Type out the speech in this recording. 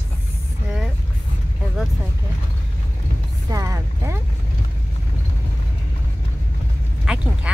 6, it looks like it. 7. I can count.